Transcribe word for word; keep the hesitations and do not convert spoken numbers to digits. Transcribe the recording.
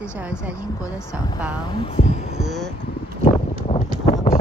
介绍一下英国的小房子。